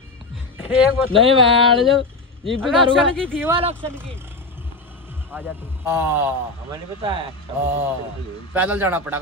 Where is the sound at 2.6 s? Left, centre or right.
Centre.